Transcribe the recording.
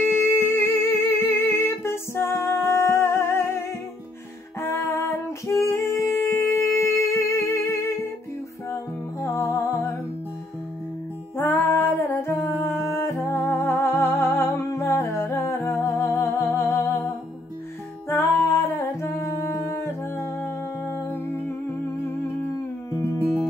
Beside and keep you from harm. La da da da da, la da da da, la da da da.